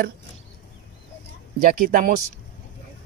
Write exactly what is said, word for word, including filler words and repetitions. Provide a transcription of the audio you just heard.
Ya quitamos.